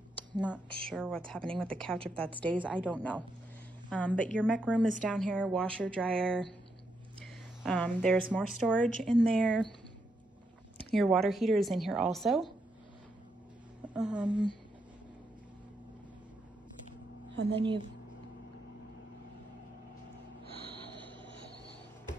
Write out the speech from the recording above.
Not sure what's happening with the couch, if that stays, I don't know. But your mech room is down here, washer, dryer. There's more storage in there. Your water heater is in here also. And then you've